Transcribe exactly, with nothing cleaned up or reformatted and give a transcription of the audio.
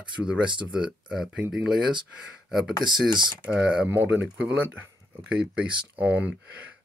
Through the rest of the uh, painting layers, uh, but this is uh, a modern equivalent, okay, based on